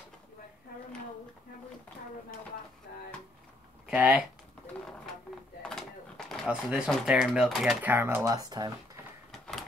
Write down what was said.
You had caramel, Cadbury's caramel last time. Okay. So you got Cadbury's Dairy Milk. Oh, so this one's Dairy Milk. We had caramel last time.